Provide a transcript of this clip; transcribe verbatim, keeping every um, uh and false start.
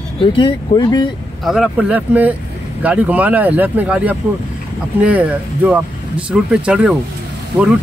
क्योंकि कोई भी अगर आपको लेफ्ट में गाड़ी घुमाना है, लेफ्ट में गाड़ी आपको अपने जो आप जिस रूट पे चल रहे हो वो रूट।